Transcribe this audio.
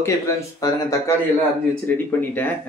Okay friends, பாருங்க தக்காளி எல்லாம் அரிஞ்சு வச்சு ரெடி பண்ணிட்டேன்.